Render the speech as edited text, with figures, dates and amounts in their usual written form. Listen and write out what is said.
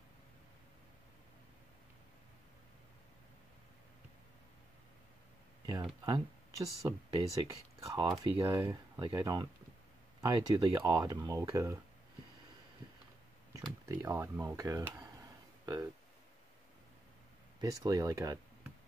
Yeah, I'm just a basic coffee guy. Like, I do the odd mocha. Drink the odd mocha, but basically like a